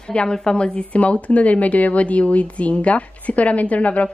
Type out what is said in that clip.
Abbiamo il famosissimo Autunno del Medioevo di Huizinga. Sicuramente non avrò